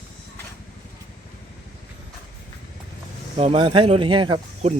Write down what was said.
ต่อมาไทยรถแห่ครับคุณ